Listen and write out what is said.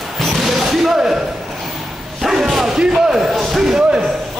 Keep.